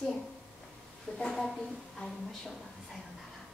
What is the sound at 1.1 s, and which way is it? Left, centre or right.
A woman's voice, centre.